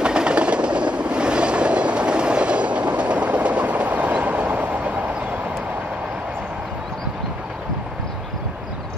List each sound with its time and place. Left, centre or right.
0.0 s train: right